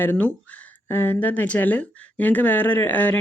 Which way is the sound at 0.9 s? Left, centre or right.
Left.